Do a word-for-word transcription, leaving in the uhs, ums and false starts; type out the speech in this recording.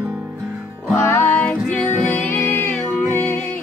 Why'd you leave me?